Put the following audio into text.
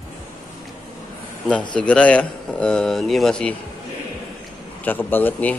Nah, segera ya, ini masih cakep banget nih.